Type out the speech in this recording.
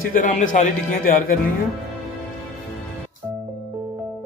इसी तरह हमने सारी टिक्कियाँ तैयार करनी हैं।